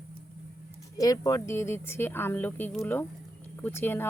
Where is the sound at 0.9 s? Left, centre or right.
Centre.